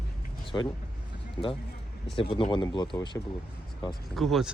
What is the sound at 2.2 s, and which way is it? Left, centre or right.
Speech, centre.